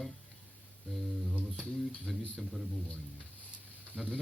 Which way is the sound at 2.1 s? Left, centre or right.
Centre.